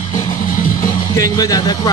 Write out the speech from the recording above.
King with the.